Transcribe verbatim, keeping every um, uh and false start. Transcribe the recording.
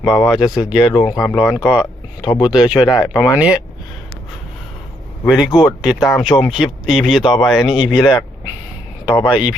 บ่าวาจะสึกเยอะโดนความร้อนก็ Top Booster ช่วยได้ ประมาณนี้ Very good ติดตามชมคลิป EP ต่อไป อันนี้ EP แรก ต่อไป EP.